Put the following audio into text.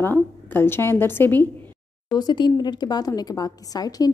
गल जाए अंदर से भी। 2 से 3 मिनट के बाद हमने कबाब की साइड चेंज।